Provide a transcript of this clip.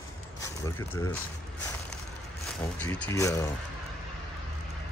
Look at this. Old GTO.